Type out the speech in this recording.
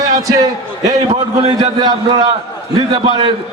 আছে, এই ভোটগুলি যাতে আপনারা নিতে পারেন।